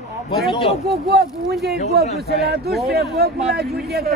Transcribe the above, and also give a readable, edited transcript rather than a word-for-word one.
Cu Gogu, unde e Gogu? Să-l aduci pe Gogu la judecată.